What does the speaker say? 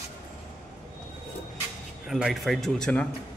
Light fight জ্বলছে না।